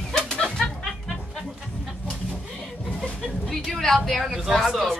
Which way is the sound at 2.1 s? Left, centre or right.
Centre.